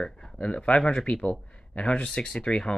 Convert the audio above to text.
500 people and 163 homes.